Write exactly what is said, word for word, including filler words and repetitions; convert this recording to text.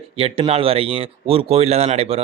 எட்டு நாள் வரையும் ஊர் கோவிலில் தான் நடைபெறும்.